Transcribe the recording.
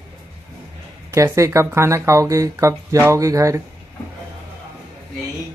कैसे, कब खाना खाओगे, कब जाओगे घर? नहीं।